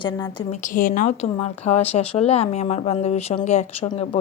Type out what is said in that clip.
যে না, তুমি খেয়ে নাও, তোমার খাওয়া শেষ হলে আমি আমার বান্ধবীর সঙ্গে একসঙ্গে।